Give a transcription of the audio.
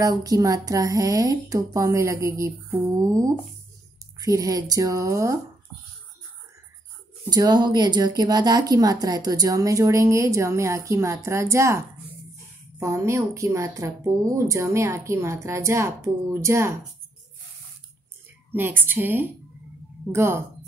उ की मात्रा है तो प में लगेगी पू। फिर है ज, ज हो गया, ज के बाद आ की मात्रा है तो ज में जोड़ेंगे, ज में आ की मात्रा जा, प में उ की मात्रा पू, ज में आ की मात्रा जा, पूजा। नेक्स्ट है ग।